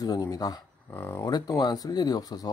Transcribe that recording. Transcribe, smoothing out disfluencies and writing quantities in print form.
전입니다. 오랫동안 쓸 일이 없어서.